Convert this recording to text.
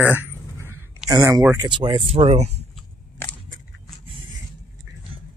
And then work its way through.